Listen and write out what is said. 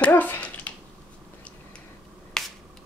Off.